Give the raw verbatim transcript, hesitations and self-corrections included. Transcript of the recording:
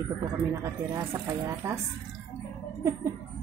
Dito po kami nakatira sa Payatas.